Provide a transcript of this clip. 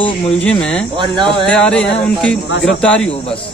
मुलजिम हैं, हत्यारे हैं, उनकी गिरफ्तारी हो बस।